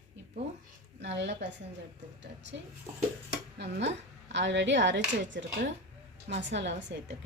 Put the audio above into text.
இப்போது நல்லா பிசைஞ்சு எடுத்துக்கிட்டாச்சு. நம்ம ஆல்ரெடி அரைச்சி வச்சுருக்கிற மசாலாவை சேர்த்துக்கலாம்.